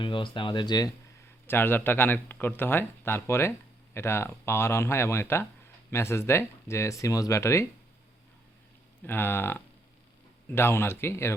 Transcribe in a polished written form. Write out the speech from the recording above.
অবস্থায় আমাদের যে চার্জারটা কানেক্ট করতে হয়, তারপরে এটা পাওয়ার অন হয় এবং একটা মেসেজ দেয় যে CMOS battery down আর কি, এরকম।